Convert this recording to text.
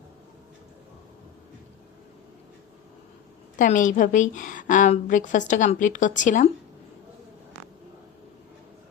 তা আমি এইভাবেই ব্রেকফাস্টটা কমপ্লিট করছিলাম।